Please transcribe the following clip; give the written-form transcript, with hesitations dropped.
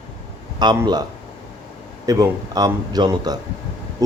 আমলা এবং আম জনতা।